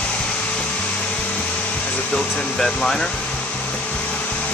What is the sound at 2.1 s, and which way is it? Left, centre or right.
Speech, centre.